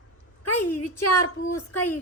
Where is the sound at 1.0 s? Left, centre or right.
Left.